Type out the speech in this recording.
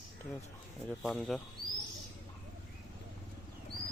ঠিক আছে, এই যে পাঞ্জা।